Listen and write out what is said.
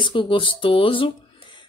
Gostoso.